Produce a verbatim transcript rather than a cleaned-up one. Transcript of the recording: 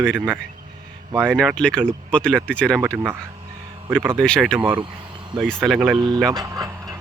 വരുന്ന വയനാട്ടിലേക്ക് എളുപ്പത്തിൽ എത്തിച്ചേരാൻ പറ്റുന്ന ഒരു പ്രദേശമായിട്ട് മാറും. ദാ ഈ സ്ഥലങ്ങളെല്ലാം.